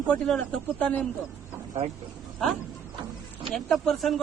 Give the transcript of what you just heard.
ಕೊಟ್ಟಿಲ್ಲ, ತಪ್ಪು ತಾನೆ ನಿಮ್ದು? ಕರೆಕ್ಟ್. ಎಂತ ಪರ್ಸನ್.